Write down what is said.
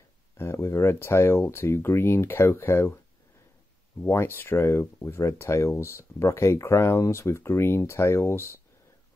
with a red tail to green cocoa, white strobe with red tails, brocade crowns with green tails.